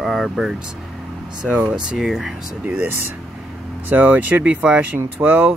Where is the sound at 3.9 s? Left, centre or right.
Right.